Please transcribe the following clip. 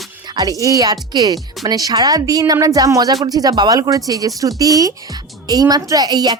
আর এই আজকে মানে সারা দিন আমরা যা মজা করেছি, যা বাবাল করেছি, এই যে শ্রুতি এইমাত্র এই।